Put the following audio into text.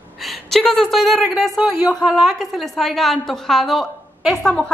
Chicos, estoy de regreso y ojalá que se les haya antojado esta mojarra.